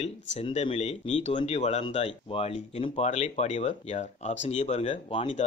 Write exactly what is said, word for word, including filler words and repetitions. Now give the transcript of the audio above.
செந்தமிழே நீ தோன்றி வளர்ந்தாய் வாழி எனும் பாடலை பாடியவர் யார்? ஆப்ஷன் ஏ பாருங்க, வாணிதாசன்.